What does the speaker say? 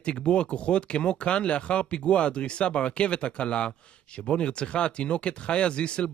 תגבור הכוחות כמו כאן לאחר פיגוע הדריסה ברכבת הקלה, שבו נרצחה התינוקת חיה זיסל.